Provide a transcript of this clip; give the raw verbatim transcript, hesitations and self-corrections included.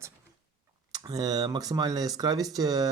Е, Максимальна яскравість.